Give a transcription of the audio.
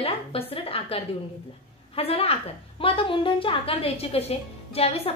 पसरट आकार देऊन घेतला. हा झाला आकार. मग आता मुंढांचे आकार द्यायचे कसे? ज्यावेळेस